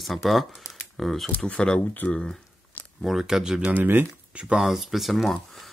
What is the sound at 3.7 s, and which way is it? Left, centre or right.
Speech, right.